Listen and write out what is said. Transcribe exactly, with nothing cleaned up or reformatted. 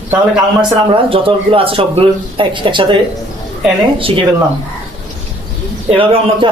তাহলে কার্ল মার্কসের আমরা যতগুলো আছে সবগুলো এক- একসাথে এনে শিখে ফেললাম। এভাবে অন্যকে।